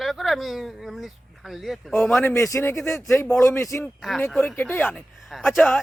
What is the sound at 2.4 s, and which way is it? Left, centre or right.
A man's voice, left.